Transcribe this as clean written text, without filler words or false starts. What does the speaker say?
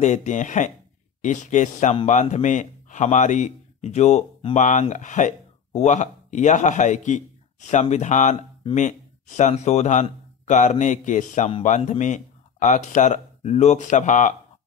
देते हैं। इसके संबंध में हमारी जो मांग है वह यह है कि संविधान में संशोधन करने के संबंध में अक्सर लोकसभा।